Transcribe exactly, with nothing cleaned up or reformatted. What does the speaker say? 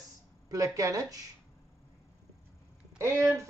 Plekanec. And